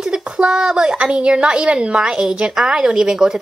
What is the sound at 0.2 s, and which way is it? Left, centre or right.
A woman's voice, right.